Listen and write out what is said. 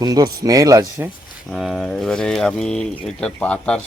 সুন্দর স্মেল আছে। এবারে আমি এটার পাতার